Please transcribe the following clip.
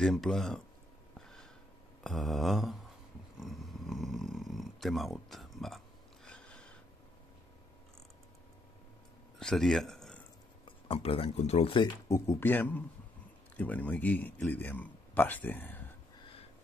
Exemple, timeout, va. Seria apretant control C, ho copiem i venim aquí i li diem paste.